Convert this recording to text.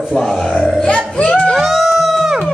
Fly. Yeah, Peaches!